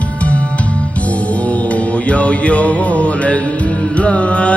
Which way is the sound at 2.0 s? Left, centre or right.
Left.